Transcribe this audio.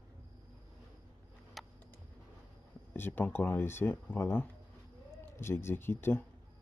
J'ai pas encore enregistré. Voilà. J'exécute.